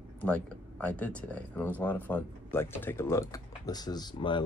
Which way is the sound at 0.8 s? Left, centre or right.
Centre.